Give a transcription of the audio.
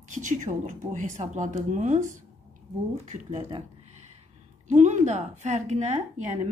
Kiçik olur bu hesabladığımız bu kütlədən. Bunun da fərqinə, yəni